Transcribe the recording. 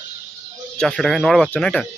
400 টাকায় নর বাচ্চা না এটা?